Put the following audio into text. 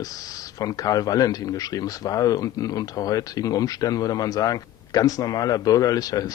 Ist von Karl Valentin geschrieben. Es war unter heutigen Umständen, würde man sagen, ganz normaler bürgerlicher